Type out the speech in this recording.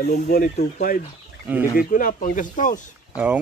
Dalawang buwan ay 2.5. Binigay ko na, panggastos. Oo.